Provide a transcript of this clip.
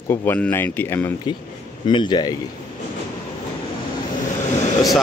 आपको 190 mm की मिल जाएगी। तो।